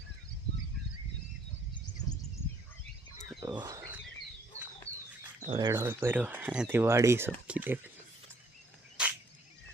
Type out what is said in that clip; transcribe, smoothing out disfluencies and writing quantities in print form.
વેડો ભર્યો, અહીંથી વાડી ચોખ્ખી દેખાય.